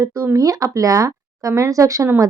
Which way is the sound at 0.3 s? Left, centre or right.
Right.